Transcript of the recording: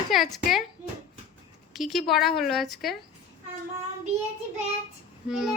আজকে কি কি পড়া হলো আজকে? আমার বিয়েতে ব্যাচ।